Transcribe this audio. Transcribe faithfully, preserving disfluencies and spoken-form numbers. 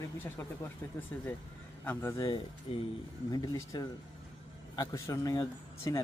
বিশ্বাস করতে কষ্ট হইতেছে যে আমরা যে এই মিডল ইস্টের আকর্ষণীয় সিনারি।